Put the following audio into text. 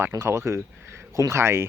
บัติของเขาก็คือ คุมไข่